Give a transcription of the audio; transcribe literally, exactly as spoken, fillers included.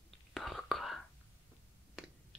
Pourquoi?